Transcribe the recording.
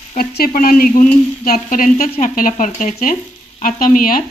कच्चेपणा निघून जातपर्यंतच हे आपल्याला परतायचं आहे. आता मी यात